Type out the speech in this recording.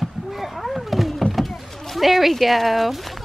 Where are we? There we go.